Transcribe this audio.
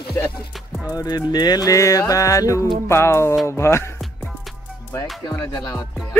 और ले ले बालू पाव भर। बैक कैमरा जलावत है।